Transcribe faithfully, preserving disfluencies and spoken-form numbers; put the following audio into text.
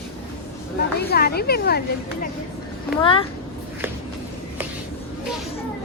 बाबा, गाडी फिरवायला लगेच. मग.